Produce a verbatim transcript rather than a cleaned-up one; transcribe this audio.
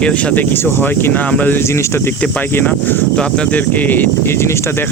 এর সাথে কিছু হয় কি না, আমরা এই জিনিসটা দেখতে পাই কি না। তো আপনাদেরকে এই- এই জিনিসটা দেখা।